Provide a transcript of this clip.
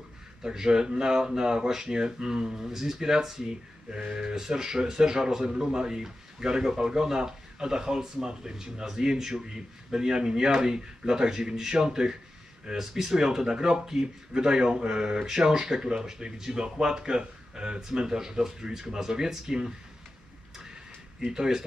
Także na właśnie z inspiracji Serge'a Rosenbluma i Gary'ego Palgona, Ada Holzman, tutaj widzimy na zdjęciu, i Benjamin Jari w latach 90. Spisują te nagrobki, wydają książkę, która właśnie tutaj widzimy okładkę, Cmentarz Żydowski w Grodzisku Mazowieckim. I to jest